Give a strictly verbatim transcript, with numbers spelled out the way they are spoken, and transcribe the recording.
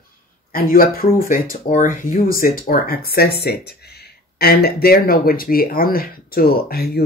And you approve it or use it or access it. And they're not going to be on to you.